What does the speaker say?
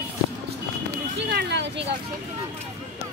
बेसी गाड लागै छै गाछ।